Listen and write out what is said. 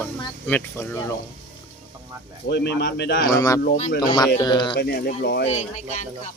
เม็ดฝนลง โอ้ยไม่มัดไม่ได้ ไม่มัด ล้มเลย ต้องมัดเลยนะ ไปเนี่ยเรียบร้อยเลย ในการขับ